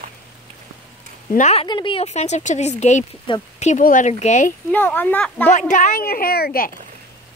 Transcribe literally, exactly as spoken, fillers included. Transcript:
Not gonna be offensive to these gay, the people that are gay. No, I'm not. But dyeing your hair gay.